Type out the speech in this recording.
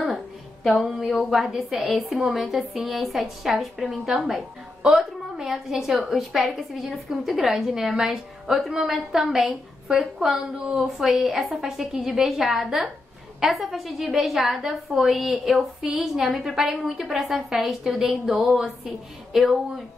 Então eu guardo esse momento assim, as sete chaves pra mim também. Outro momento, gente, eu espero que esse vídeo não fique muito grande, né? Mas outro momento também foi quando foi essa festa aqui de beijada. Essa festa de beijada foi... Eu fiz, né? Eu me preparei muito pra essa festa, eu dei doce, eu